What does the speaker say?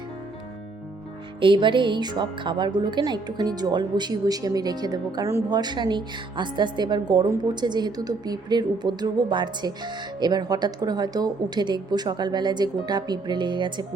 এইবারে এই সব খাবারগুলোকে না একটুখানি জল বসিয়ে বসিয়ে আমি রেখে দেবো, কারণ ভরসা নেই। আস্তে আস্তে এবার গরম পড়ছে যেহেতু, তো পিঁপড়ের উপদ্রবও বাড়ছে। এবার হঠাৎ করে হয়তো উঠে দেখবো সকালবেলায় যে গোটা পিঁপড়ে লেগে গেছে।